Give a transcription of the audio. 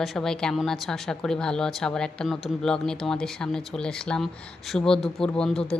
সবাই কেমন আছো? আশা করি ভালো আছো। আবার একটা নতুন ব্লগ নিয়ে তোমাদের সামনে চলে আসলাম। শুভ দুপুর বন্ধুদের।